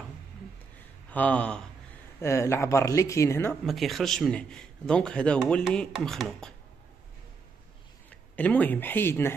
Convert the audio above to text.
ها العبر اللي كاين هنا ما كيخرجش منه، donc هذا هو اللي مخنوق. المهم حيدنا.